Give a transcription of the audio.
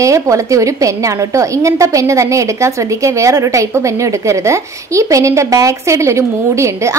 ഇതേപോലത്തെ ഒരു പെന്നാണ് കേട്ടോ. ഇങ്ങനത്തെ പെന്ന് തന്നെ എടുക്കാൻ ശ്രദ്ധിക്കുക, വേറൊരു ടൈപ്പ് പെന്ന് എടുക്കരുത്. ഈ പെന്നിന്റെ ബാക്ക് സൈഡിൽ ഒരു മൂടിയുണ്ട്.